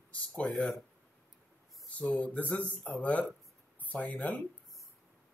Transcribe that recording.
square. So this is our final.